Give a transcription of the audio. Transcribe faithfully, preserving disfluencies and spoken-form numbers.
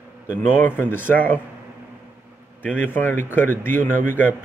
The North and the South. Then they finally cut a deal. Now we got